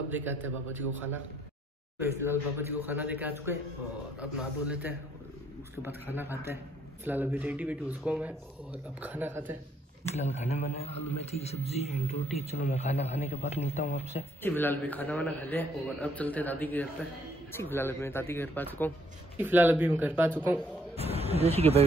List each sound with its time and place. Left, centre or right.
0.1 s a man's voice: centre
2.0 s a man's voice: centre
10.1 s a man's voice: centre
14.4 s a man's voice: centre
19.3 s speech: centre
20.9 s speech: centre